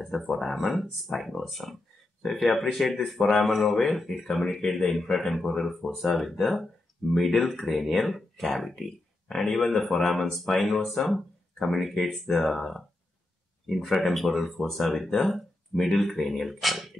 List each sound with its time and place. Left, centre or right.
0.3 s speech: centre